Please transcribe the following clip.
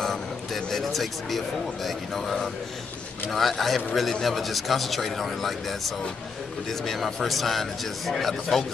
That it takes to be a fullback. You know, I haven't really never just concentrated on it like that. So with this being my first time to just have to focus.